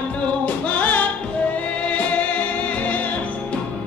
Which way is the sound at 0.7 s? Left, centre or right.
Left.